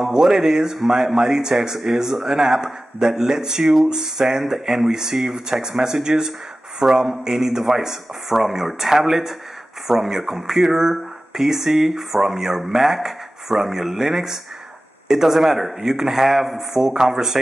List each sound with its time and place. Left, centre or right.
0.0 s speech: centre
3.6 s speech: centre
16.8 s speech: centre